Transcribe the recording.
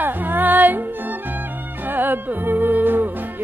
无。